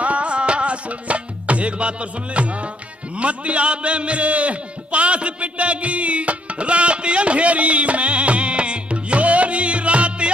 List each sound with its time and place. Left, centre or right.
0.0 s music: right
3.2 s a man's voice: right